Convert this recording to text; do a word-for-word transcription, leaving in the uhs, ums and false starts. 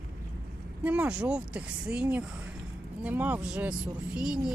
Нема жовтих, синіх, нема вже сурфіній.